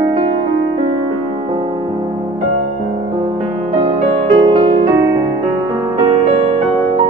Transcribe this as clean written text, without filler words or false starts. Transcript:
(no speech)